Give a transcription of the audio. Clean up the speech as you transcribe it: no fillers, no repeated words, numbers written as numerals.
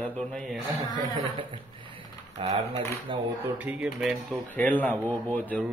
तो नहीं है ना। हारना जीतना वो तो ठीक है, मेन तो खेलना वो बहुत जरूरी।